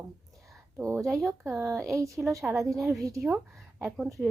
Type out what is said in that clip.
তো যাই হোক, এই ছিল সারাদিনের ভিডিও। এখন শুয়ে।